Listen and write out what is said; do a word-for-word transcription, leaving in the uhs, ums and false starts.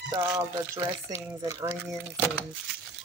All the dressings and onions and